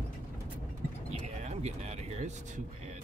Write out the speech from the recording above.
Yeah, I'm getting out of here. It's too bad.